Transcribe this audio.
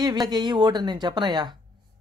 వీళ్ళకి ఓటు అని నేను చెప్పనయ్యా.